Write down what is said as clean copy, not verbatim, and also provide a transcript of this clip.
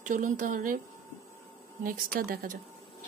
চলুন তাহলে নেক্সটটা দেখা যাক।